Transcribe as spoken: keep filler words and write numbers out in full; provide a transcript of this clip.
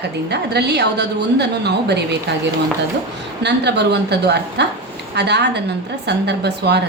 ಅದರಲ್ಲಿ ಯಾವುದಾದ್ರೂ ಒಂದನ್ನು ನಾವು ಬರೀಬೇಕಾಗಿರುವಂಥದ್ದು. ನಂತರ ಬರುವಂಥದ್ದು ಅರ್ಥ. ಅದಾದ ನಂತರ ಸಂದರ್ಭ ಸ್ವಾರಸ್ಯ.